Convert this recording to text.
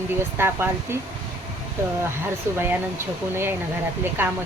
दिवस ताप आलती तर हरसूबाई आनंद छकून याय ना घरातले कामं.